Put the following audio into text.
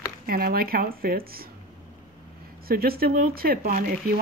And I like how it fits. So just a little tip on if you